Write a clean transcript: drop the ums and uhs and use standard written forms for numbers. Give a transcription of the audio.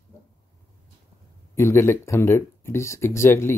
You'll get like 100. It is exactly